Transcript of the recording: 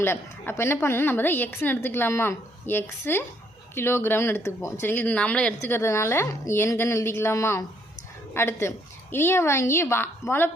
அப்போ என்ன பண்ணலாம்? நம்ம தான் எக்ஸ்னு எடுத்துக்கலாமா? எக்ஸு கிலோகிராம்னு எடுத்துப்போம், சரிங்களா? இது நாமளே எடுத்துக்கிறதுனால எண்கன்னு எழுதிக்கலாமா? அடுத்து இனியா வாங்கி வாழை.